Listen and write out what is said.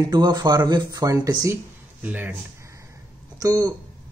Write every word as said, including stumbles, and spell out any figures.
Into a faraway fantasy land. तो।